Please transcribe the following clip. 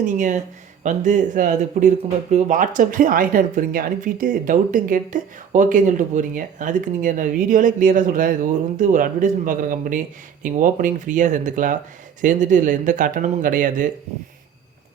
நீங்கள் வந்து சார் அது இப்படி இருக்கும் இப்படி வாட்ஸ்அப்லேயும் ஆயின்னு அனுப்புகிறீங்க. அனுப்பிட்டு டவுட்டும் கேட்டு ஓகேன்னு சொல்லிட்டு போகிறீங்க. அதுக்கு நீங்கள் நான் வீடியோவிலே கிளியராக சொல்கிறேன், இது ஒரு வந்து ஒரு அட்வர்டைஸ்மெண்ட் பார்க்குற கம்பெனி. நீங்கள் ஓப்பனிங் ஃப்ரீயாக சேர்ந்துக்கலாம். சேர்ந்துட்டு இதில் எந்த கட்டணமும் கிடையாது.